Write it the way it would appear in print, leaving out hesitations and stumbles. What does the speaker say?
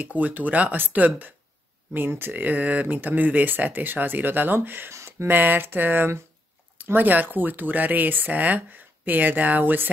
Kultúra az több, mint a művészet és az irodalom, mert magyar kultúra része például.